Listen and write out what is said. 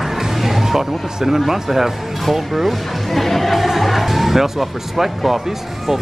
Talking with the cinnamon buns, they have cold brew. They also offer spiked coffees, full.